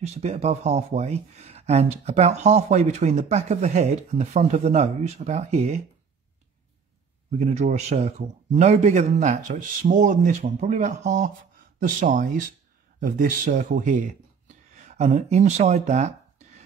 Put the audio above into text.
Just a bit above halfway, and about halfway between the back of the head and the front of the nose, about here, we're going to draw a circle. No bigger than that, so it's smaller than this one, probably about half the size of this circle here. And inside that,